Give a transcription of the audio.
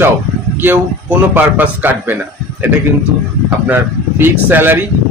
কেউ কোনো পারপাস কাটবে না, এটা কিন্তু আপনার ফিক্স স্যালারি।